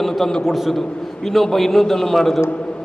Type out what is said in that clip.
ತಂದು ಕೊಡಿಸೋದು, ಇನ್ನೊಬ್ಬ ಇನ್ನೊಂದನ್ನು ಮಾಡೋದು.